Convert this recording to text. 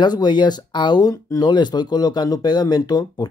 Las huellas aún no le estoy colocando pegamento.